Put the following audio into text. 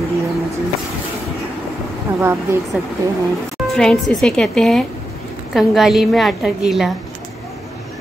है मुझे। अब आप देख सकते हैं फ्रेंड्स, इसे कहते हैं कंगाली में आटा गीला।